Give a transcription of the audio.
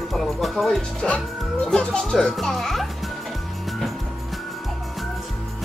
あ、かわいい、ちっちゃい。めっちゃちっちゃい。